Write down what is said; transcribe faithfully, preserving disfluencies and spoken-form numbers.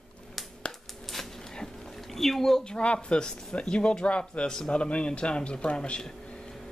You will drop this. You will drop this about a million times, I promise you.